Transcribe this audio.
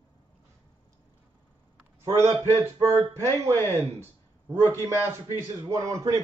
For the Pittsburgh Penguins, Rookie Masterpieces 1-1 printing.